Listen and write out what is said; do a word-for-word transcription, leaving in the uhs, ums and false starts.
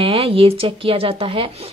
ये चेक किया जाता है।